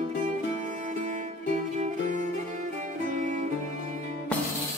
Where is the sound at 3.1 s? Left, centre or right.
Right.